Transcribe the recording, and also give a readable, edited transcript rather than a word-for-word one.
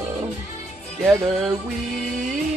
Together we.